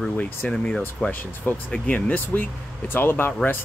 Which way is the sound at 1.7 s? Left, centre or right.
Left.